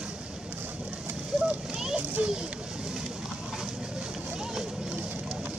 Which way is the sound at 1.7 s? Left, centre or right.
Centre.